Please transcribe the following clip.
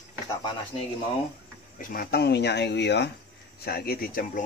Wis tak panasne iki mau. Wis mateng minyake kuwi ya. Saiki dicemplung.